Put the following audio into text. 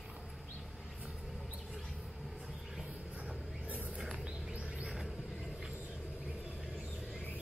(no speech)